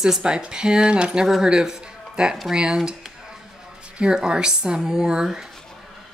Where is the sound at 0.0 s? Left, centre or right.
Centre.